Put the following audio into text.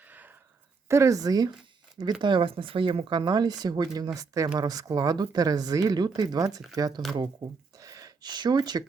Терези, вітаю вас на своєму каналі. Сьогодні в нас тема розкладу Терези, лютий 25-го року. Що чекає?